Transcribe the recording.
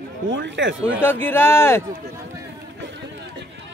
Full toss गिर रहा है।